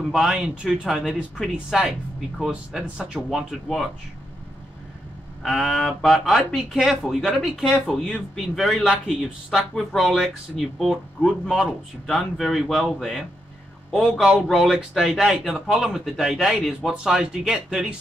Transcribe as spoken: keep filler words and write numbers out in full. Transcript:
Buy in two-tone, that is pretty safe because that is such a wanted watch. Uh, but I'd be careful. You've got to be careful. You've been very lucky. You've stuck with Rolex and you've bought good models. You've done very well there. All gold Rolex day date. Now, the problem with the day date is what size do you get? thirty.